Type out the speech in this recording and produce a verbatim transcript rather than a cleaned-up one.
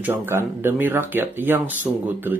Perjuangkan demi rakyat yang sungguh.